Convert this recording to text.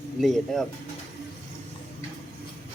เลทนะครับ